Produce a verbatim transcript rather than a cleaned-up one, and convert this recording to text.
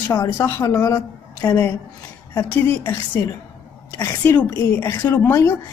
شعري، صح ولا غلط؟ تمام. هبتدي اغسله. اغسله بايه؟ اغسله بميه.